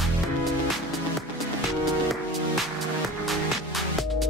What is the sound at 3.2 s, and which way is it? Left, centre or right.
Music, centre.